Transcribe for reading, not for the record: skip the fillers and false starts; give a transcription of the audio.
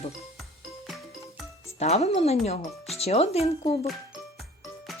Ставимо на нього ще один кубик.